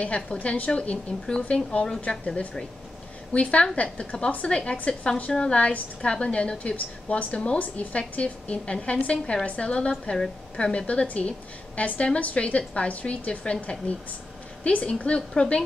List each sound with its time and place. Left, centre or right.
0.0 s a woman's voice: left
10.1 s a woman's voice: centre
10.6 s a woman's voice: left